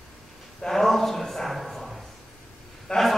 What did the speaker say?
That ultimate sacrifice. That's